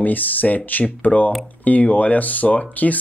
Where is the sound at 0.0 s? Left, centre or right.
Left.